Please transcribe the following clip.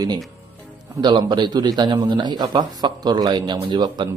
Ini. Dalam pada itu ditanya mengenai apa faktor lain yang menyebabkan.